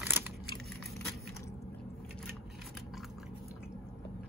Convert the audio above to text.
(no speech)